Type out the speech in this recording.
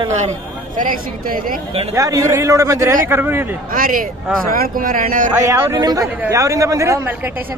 ಸರಿಯಾಗಿ ಸಿಗ್ತಾ ಇದೆ. ಯಾರು ಇವ್ರು ಇಲ್ಲಿ ನೋಡಿ ಬಂದಿರಿ ಏನೇ ಕಲಬುರಗಿಲಿ? ಹಾ ರೀ, ಶ್ರವಣ್ ಕುಮಾರ್ ಅಣ್ಣ. ಯಾವ್ರಿ ನಿಮ್ದು? ಯಾವ್ರಿಂದ ಬಂದಿರಿ? ಮಲ್ಕಟೇಶನ್.